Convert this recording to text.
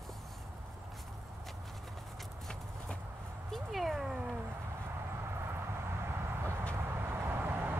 Here.